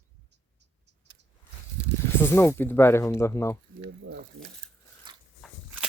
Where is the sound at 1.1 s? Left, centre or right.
Centre.